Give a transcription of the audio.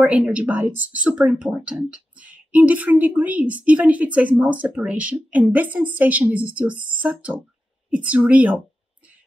Energy body, it's super important. In different degrees, even if it's a small separation, and this sensation is still subtle, it's real.